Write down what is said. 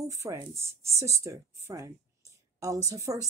Friend's sister friend. It was her first.